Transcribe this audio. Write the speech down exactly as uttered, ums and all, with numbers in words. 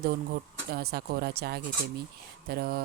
दोन घोट असा कोरा चहा घेते मी. तर.